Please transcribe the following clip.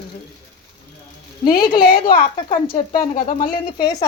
నీకు లేదు, అక్కకని చెప్పాను కదా, మళ్ళీ ఎందుకు ఫేస్?